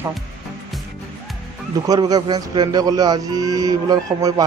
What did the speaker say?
খাওঁ। দুখৰ বিষয় ফ্ৰেণ্ডছ, ফ্ৰেণ্ডে ক'লে আজি বোলে সময়।